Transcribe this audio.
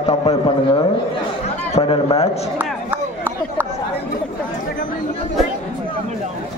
Umpire பண்ணுங்க. Final match.